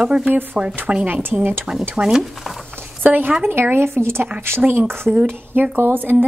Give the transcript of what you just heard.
Overview for 2019 and 2020. So they have an area for you to actually include your goals in